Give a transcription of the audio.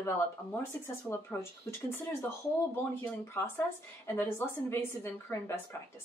Develop a more successful approach which considers the whole bone healing process and that is less invasive than current best practice.